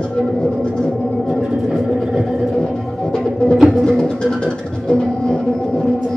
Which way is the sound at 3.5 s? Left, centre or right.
Centre.